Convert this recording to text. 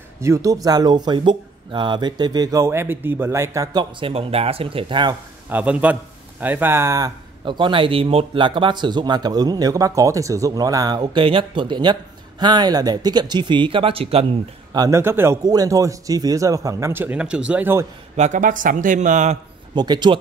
YouTube, Zalo, Facebook, VTV Go, FPT Play, K cộng, xem bóng đá, xem thể thao, vân vân. Đấy, và con này thì một là các bác sử dụng màn cảm ứng, nếu các bác có thể sử dụng nó là ok nhất, thuận tiện nhất. Hai là để tiết kiệm chi phí, các bác chỉ cần nâng cấp cái đầu cũ lên thôi, chi phí rơi vào khoảng 5 triệu đến 5 triệu rưỡi thôi. Và các bác sắm thêm một cái chuột.